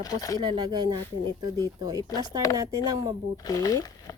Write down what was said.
Tapos ilalagay natin ito dito. I-plaster natin ng mabuti.